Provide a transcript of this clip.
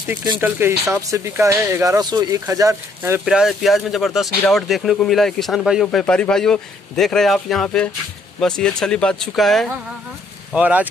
प्रति क्विंटल के हिसाब से बिका है 1100 1000। यहाँ पे प्याज में ज़बरदस्त गिरावट देखने को मिला है किसान भाइयों, व्यापारी भाइयों, देख रहे हैं आप यहाँ पे। बस ये छली बात चुका है। और आज।